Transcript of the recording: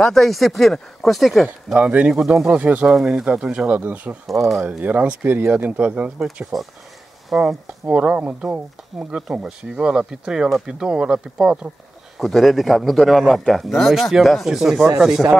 Lada este plină. Costică. Da, am venit cu domn profesor, am venit atunci la dânsul. Eram speriat din toate, am zis, băi, ce fac? Am o ramă, două, mă gătum, mă, și ăla pe trei, ăla pe două, ăla pe patru. Cu durere de cap, nu dormeam noaptea. Nu mai știam ce să fac ca să